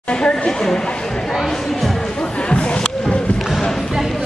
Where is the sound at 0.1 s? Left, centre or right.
Left.